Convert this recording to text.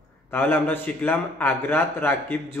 তাহলে আমরা শিখলাম আগরাত রাকিব।